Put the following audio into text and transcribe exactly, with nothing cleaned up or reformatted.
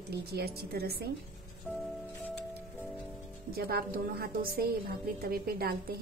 लीजिए अच्छी तरह से। जब आप दोनों हाथों से ये भाकरी तवे पे डालते हैं।